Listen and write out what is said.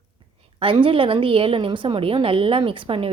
5லேருந்து 7 நிமிஷம் முடியும் நல்லா மிக்ஸ் பண்ணி.